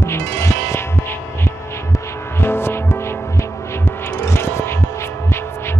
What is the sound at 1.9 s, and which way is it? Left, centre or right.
Music, left.